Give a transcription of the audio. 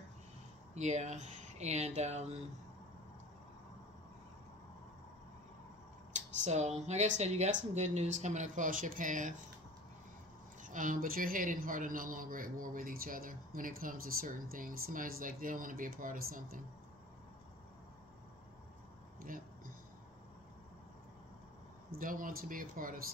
Yeah, and so like I said, you got some good news coming across your path. But your head and heart are no longer at war with each other when it comes to certain things. Somebody's like, they don't want to be a part of something. Yep. Don't want to be a part of